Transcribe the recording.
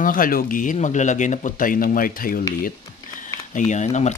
Mga kalugit, maglalagay na po tayo ng merthiolate. Ayan, ang